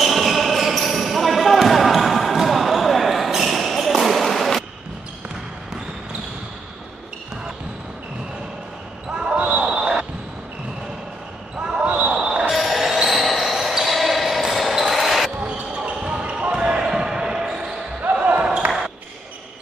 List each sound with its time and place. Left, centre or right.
0.0 s basketball bounce: centre
9.1 s basketball bounce: centre
11.6 s basketball bounce: right
12.4 s basketball bounce: centre
15.4 s basketball bounce: right